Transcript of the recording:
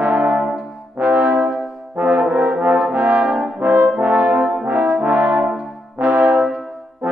(no speech)